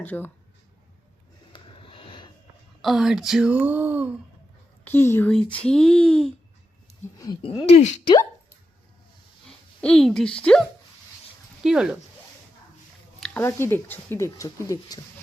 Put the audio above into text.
আর্য, আর্য, কি হয়েছে? দুষ্টু, এই দুষ্টু, কি হলো? আবার কি দেখছো, কি দেখছো, কি দেখছো?